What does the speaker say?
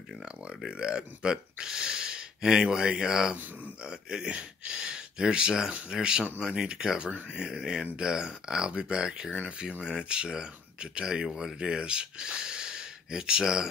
Do not want to do that. But anyway, there's something I need to cover, and I'll be back here in a few minutes to tell you what it is. It's